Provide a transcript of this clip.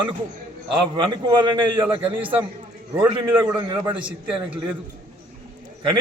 వణుకు, ఆ వణుకు వల్లనే ఇలా కనీసం రోడ్ల మీద కూడా నిలబడే శక్తి ఆయనకు లేదు.